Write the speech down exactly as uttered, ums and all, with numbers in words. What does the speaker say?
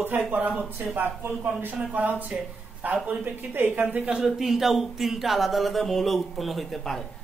কোথায় করা হচ্ছে বা কোন কন্ডিশনে করা হচ্ছে, তার পরিপ্রেক্ষিতে এখান থেকে আসলে তিনটা তিনটা আলাদা আলাদা মৌল উৎপন্ন হইতে পারে।